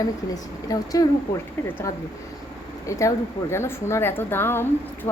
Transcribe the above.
আমি কিনেছি। এটা হচ্ছে রূপোর, ঠিক আছে, চাঁদনি। এটাও রূপোর। জানো সোনার এত দাম।